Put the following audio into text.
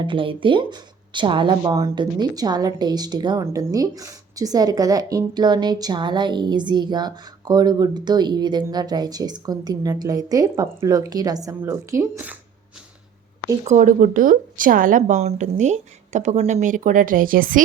అట్లయితే చాలా బాగుంటుంది, చాలా టేస్టీగా ఉంటుంది. చూసారు కదా, ఇంట్లోనే చాలా ఈజీగా కోడిగుడ్డుతో ఈ విధంగా ట్రై చేసుకొని తిన్నట్లయితే పప్పులోకి, రసంలోకి ఈ కోడిగుడ్డు చాలా బాగుంటుంది. తప్పకుండా మీరు కూడా ట్రై చేసి.